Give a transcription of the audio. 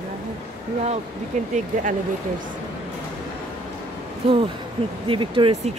Now we can take the elevators. तो ये Victoria.